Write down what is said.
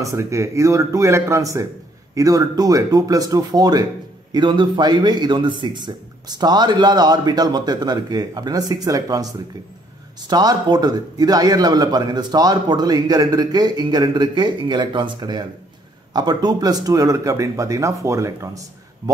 இருக்கு. இது ஒரு 2 எலக்ட்ரான்ஸ், இது ஒரு 2, 2 + 2 4, இது வந்து 5, இது வந்து 6. ஸ்டார் இல்லாத ஆர்பிட்டால் மொத்தம் எத்தனை இருக்கு அப்படின்னா 6 எலக்ட்ரான்ஸ் இருக்கு. ஸ்டார் போட்டது இது ஹையர் லெவல்ல பாருங்க. இந்த ஸ்டார் போட்டதுல இங்க 2 இருக்கு, இங்க 2 இருக்கு, இங்க எலக்ட்ரான்ஸ் கிடையாது. அப்ப 2 + 2 எவ்வளவு இருக்கு அப்படின்னு பாத்தீங்கன்னா 4 எலக்ட்ரான்ஸ்.